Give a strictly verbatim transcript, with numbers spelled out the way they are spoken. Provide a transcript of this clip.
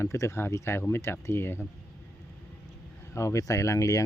พฤษภาปีกายผมไม่จับทีครับ เอาไปใส่รังเลี้ยง